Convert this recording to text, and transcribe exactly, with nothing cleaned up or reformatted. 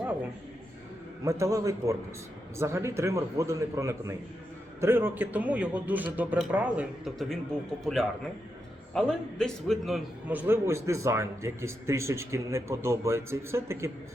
Увагу. Металевий корпус. Взагалі тример водонепроникний. Три роки тому його дуже добре брали, тобто він був популярний. Але десь видно, можливо, ось дизайн якийсь трішечки не подобається. І все-таки.